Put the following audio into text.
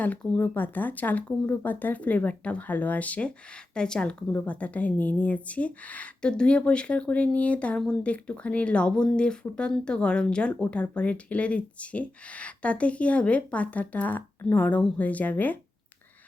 চাল কুমড়ো পাতা, চাল কুমড়ো পাতার ফ্লেভারটা ভালো আসে, তাই চাল কুমড়ো পাতাটাই নিয়ে নিয়েছি। তো ধুয়ে পরিষ্কার করে নিয়ে তার মধ্যে একটুখানি লবণ দিয়ে ফুটন্ত গরম জল ওঠার পরে ঢেলে দিচ্ছি। তাতে কী হবে, পাতাটা নরম হয়ে যাবে।